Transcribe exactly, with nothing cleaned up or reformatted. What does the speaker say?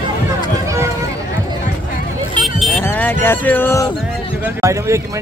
हैं, कैसे हो भाई ने मुझे कमेंट।